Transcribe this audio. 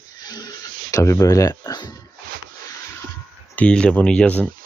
Tabii böyle değil de bunu yazın.